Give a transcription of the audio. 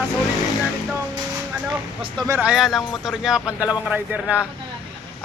Sulit din namin tong ano, customer. Ayan ang motor niya, pandalawang rider na.